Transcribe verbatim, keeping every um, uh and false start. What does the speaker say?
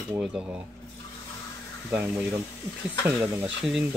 이거에다가 그 다음에 뭐 이런 피스톤이라든가 실린더.